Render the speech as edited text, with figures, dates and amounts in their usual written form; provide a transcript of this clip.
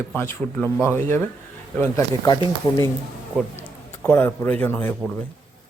5 foot লম্বা হয়ে যাবে এবং তাকে কাটিং প্রুনিং করার প্রয়োজন হয়ে পড়বে।